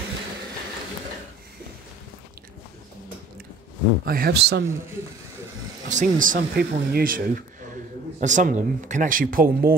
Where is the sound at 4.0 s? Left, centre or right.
Right.